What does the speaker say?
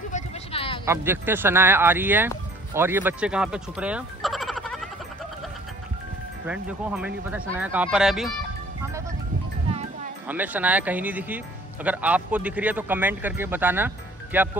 अब देखते हैं शनाया आ रही है और ये बच्चे कहाँ पे छुप रहे हैं। फ्रेंड देखो, हमें नहीं पता शनाया कहाँ पर है अभी। हमें शनाया कहीं नहीं दिखी। अगर आपको दिख रही है तो कमेंट करके बताना कि आपको।